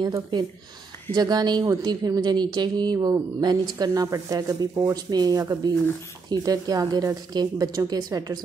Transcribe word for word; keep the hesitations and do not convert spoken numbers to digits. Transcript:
हैं तो फिर जगह नहीं होती, फिर मुझे नीचे ही वो मैनेज करना पड़ता है, कभी पोर्च में या कभी हीटर के आगे रख के बच्चों के स्वेटर्स।